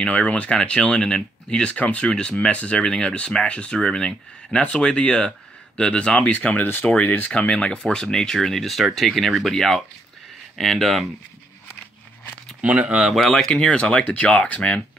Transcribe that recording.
Everyone's kind of chilling, and then he just comes through and just messes everything up, just smashes through everything. And that's the way the zombies come into the story. They just come in like a force of nature, and they just start taking everybody out. And what I like in here is I like the jocks, man.